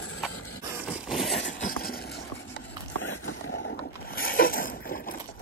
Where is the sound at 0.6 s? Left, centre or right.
Centre.